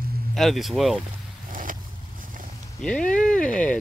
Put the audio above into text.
Out of this world. Yeah.